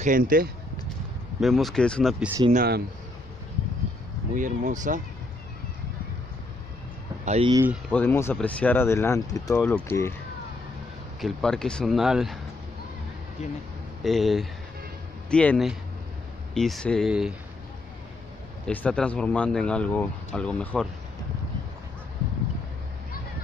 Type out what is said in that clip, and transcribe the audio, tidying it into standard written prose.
Gente, vemos que es una piscina muy hermosa. Ahí podemos apreciar adelante todo lo que el parque zonal tiene y se está transformando en algo mejor.